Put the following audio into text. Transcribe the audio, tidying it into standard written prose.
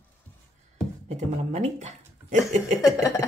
Metemos las manitas.